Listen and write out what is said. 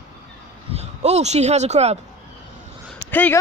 Oh, she has a crab. Here you go.